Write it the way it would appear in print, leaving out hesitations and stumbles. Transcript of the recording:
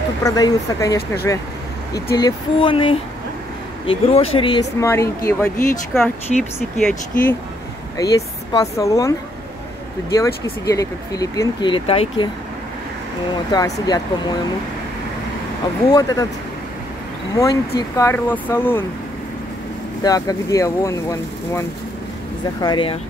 Тут продаются, конечно же, и телефоны, и grocery есть маленькие, водичка, чипсики, очки. Есть спа-салон. Тут девочки сидели, как филиппинки или тайки. Вот, сидят, по-моему. А вот этот Монте-Карло салон. Так, а где? Вон, вон, вон, Захария.